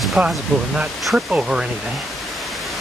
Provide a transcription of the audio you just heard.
Possible and not trip over anything.